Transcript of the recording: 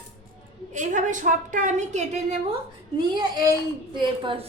এইভাবে সবটা আমি কেটে নেব, নিয়ে এই।